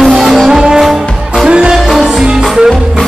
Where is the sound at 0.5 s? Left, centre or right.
Centre.